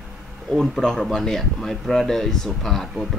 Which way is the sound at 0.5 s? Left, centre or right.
Centre.